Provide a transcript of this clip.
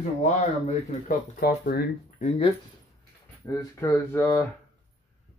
Reason why I'm making a couple copper ingots is because